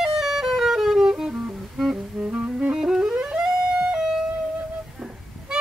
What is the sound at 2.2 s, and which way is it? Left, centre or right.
Music, right.